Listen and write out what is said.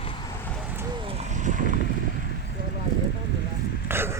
เที่ยวลอยเดี๋ยวต้องอยู่ละ